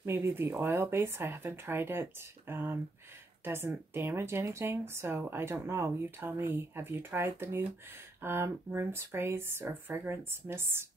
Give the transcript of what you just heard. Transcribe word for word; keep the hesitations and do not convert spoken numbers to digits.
Maybe the oil base, I haven't tried it, um, doesn't damage anything. So I don't know. You tell me. Have you tried the new um, room sprays or fragrance mist?